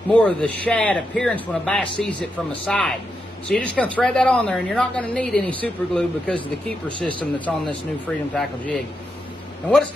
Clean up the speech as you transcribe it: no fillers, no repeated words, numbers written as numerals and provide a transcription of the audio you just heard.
More of the shad appearance when a bass sees it from the side. So you're just going to thread that on there, and you're not going to need any super glue because of the keeper system that's on this new Freedom Tackle jig. And what it's